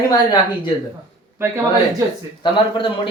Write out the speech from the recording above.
મારી રાખી ઇજ્જત. ભાઈ કે મારી ઇજ્જત છે. તમારા ઉપર તો મોટી.